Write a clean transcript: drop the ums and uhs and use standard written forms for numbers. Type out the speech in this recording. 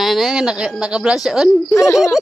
Ano, naka-blush on.